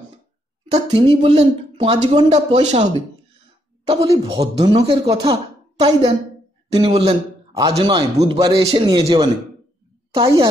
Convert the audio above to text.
তা তিনি বললেন 5 গন্ডা পয়সা হবে। তা বলি ভদ্রলোকের কথা, তাই দেন। তিনি বললেন আজ নয়, বুধবারে এসে নিয়ে যাবেন। তাই।